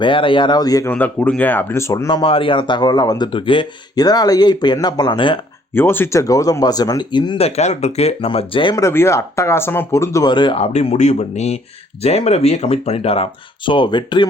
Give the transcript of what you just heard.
வேற யாராவது இயக்கணும் தான் கொடுங்க அப்படின்னு சொன்ன மாதிரியான தகவலாம் வந்துட்டுருக்கு. இதனாலேயே இப்போ என்ன பண்ணலான்னு யோசித்த கௌதம் வாசுதேவன் இந்த கேரக்டருக்கு நம்ம ஜெயம் ரவியை அட்டகாசமாக பொருந்துவார் அப்படின்னு முடிவு பண்ணி ஜெயம் ரவியை கமிட் பண்ணிட்டாராம். ஸோ வெற்றி.